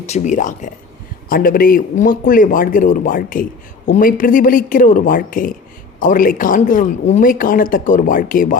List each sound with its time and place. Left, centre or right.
0.0 s speech: left